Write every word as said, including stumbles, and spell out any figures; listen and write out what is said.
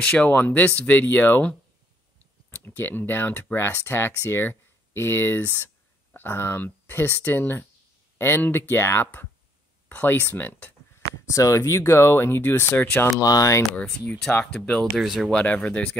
Show on this video, getting down to brass tacks here, is um, piston end gap placement. So if you go and you do a search online, or if you talk to builders or whatever, there's